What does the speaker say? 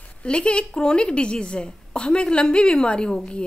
लेकिन एक chronic disease है और हमें एक लंबी बीमारी होगी।